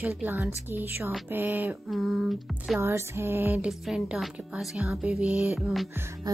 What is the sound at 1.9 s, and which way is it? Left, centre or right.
Speech, centre.